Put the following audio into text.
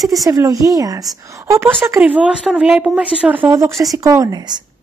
Της ευλογίας, όπως ακριβώς τον βλέπουμε στις ορθόδοξες εικόνες.